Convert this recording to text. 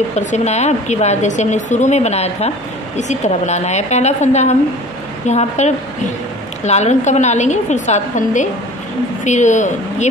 ऊपर से बनाया। अब की बार जैसे हमने शुरू में बनाया था इसी तरह बनाना है। पहला फंदा हम यहाँ पर लाल रंग का बना लेंगे, फिर 7 फंदे, फिर ये।